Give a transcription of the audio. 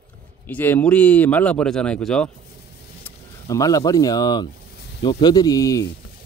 이제 물이 말라 버리잖아요, 그죠? 말라 버리면 요 벼들이